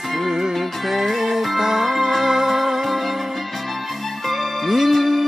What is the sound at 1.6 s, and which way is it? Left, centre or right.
Music, centre.